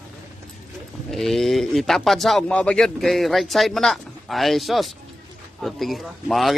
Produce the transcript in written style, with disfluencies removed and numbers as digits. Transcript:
Eh, itapad sa og mao ba gyud kay right side man na. Ay sos. Mga.